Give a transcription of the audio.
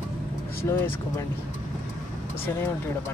Slow వేసుకో బండి, వస్తూనే ఉంటాడు బండి.